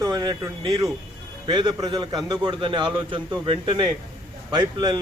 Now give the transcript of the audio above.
అనేటువంటి నీరు పేద ప్రజలకు అందకూడదనే ఆలోచనతో వెంటనే పైప్ లైన్.